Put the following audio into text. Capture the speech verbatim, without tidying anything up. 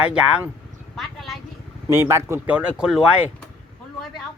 อย่าง บัตรอะไรพี่ มีบัตรคนจนไอ้คนรวย คนรวยไปเอา